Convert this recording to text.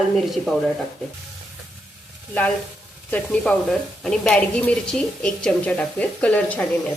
मिरची पावडर टाकते, लाल चटणी पावडर आणि बॅडगी मिरची 1 चमचा टाकूयात, कलर छान येण्यासाठी.